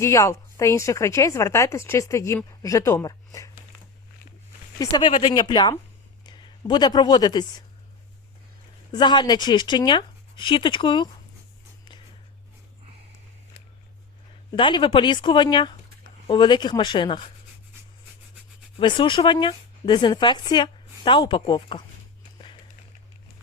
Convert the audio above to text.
Одіял та інших речей звертайтесь в "Чистий дім Житомир". Після виведення плям буде проводитись загальне чищення щіточкою. Далі виполіскування у великих машинах, висушування, дезінфекція та упаковка.